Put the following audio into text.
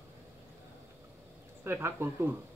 ใส่ผักกวางตุ้ง